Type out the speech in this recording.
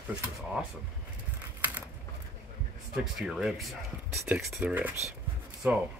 This is awesome. Sticks to your ribs. Sticks to the ribs. So.